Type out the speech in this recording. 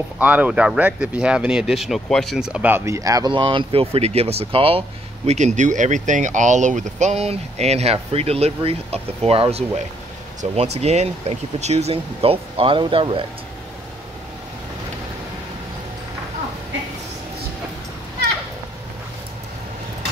Auto Direct. If you have any additional questions about the Avalon, feel free to give us a call. We can do everything all over the phone and have free delivery up to 4 hours away. So once again, thank you for choosing Gulf Auto Direct.